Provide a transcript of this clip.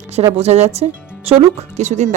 সেটা বোঝা যাচ্ছে। চলুক কিছুদিন।